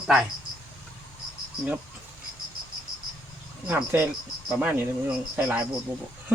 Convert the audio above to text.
ตาย นี่ครับ น้ำใส่ประมาณนี้นะพี่น้องใส่หลายโพดบ่